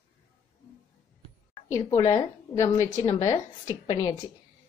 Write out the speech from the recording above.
இது போல் கம் வச்சு நம்ம ஸ்டிக் பண்ணியாச்சு.